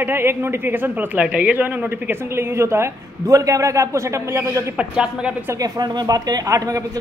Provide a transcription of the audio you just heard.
है, एक notification plus light है। ये जो है ना नोटिफिकेशन के लिए यूज होता है। डुअल कैमरा का आपको सेटअप मिल जाता है जो कि 50 मेगापिक्सल के फ्रंट में बात करें, 8 मेगापिक्सल।